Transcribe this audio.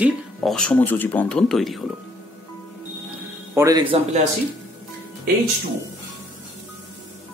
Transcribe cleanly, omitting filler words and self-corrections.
অসমযোজী বন্ধন তৈরি হলো। পরের এক্সাম্পলে আসি, H2O।